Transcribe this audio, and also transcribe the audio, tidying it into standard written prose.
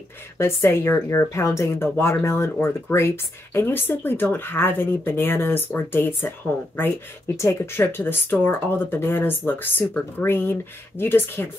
Let's say you're pounding the watermelon or the grapes and you simply don't have any bananas or dates at home, right? You take a trip to the store, all the bananas look super green. You just can't